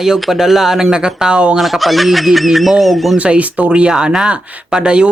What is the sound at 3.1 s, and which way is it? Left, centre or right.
Speech, right.